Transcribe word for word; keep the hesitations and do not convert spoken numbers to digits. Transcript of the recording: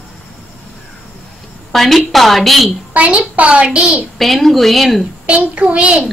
பனிப்பாடி. பனிப்பாடி. Penguin. Penguin.